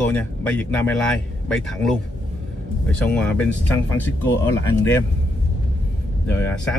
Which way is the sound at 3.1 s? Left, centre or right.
Centre.